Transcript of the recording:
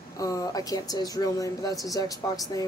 I can't say his real name, but that's his Xbox name.